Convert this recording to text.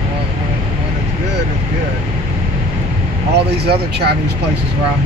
When it's good, it's good. All these other Chinese places around